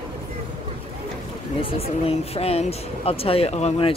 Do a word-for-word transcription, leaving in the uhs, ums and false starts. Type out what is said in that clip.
This is Elaine Friend. I'll tell you, oh, I want to